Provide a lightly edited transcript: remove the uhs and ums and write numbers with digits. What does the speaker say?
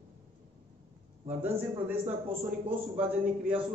વર્ધનશીલ પ્રદેશના કોષોની કોષ વિભાજનની ક્રિયા શું?